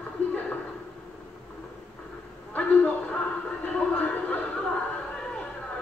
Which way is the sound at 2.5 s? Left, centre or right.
Left.